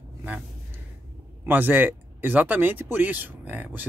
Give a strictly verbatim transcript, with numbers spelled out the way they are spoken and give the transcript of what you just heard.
Né? Mas é exatamente por isso, né? Você